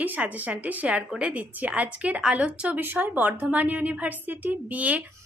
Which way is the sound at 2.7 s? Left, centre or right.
Right.